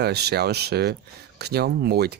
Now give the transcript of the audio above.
小时ខ្ញុំមួយ។